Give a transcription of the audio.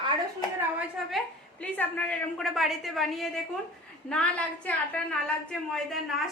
আরও সুন্দর আওয়াজ হবে। প্লিজ আপনারা এরকম করে বাড়িতে বানিয়ে দেখুন। না লাগছে আটা, না লাগছে ময়দা, না।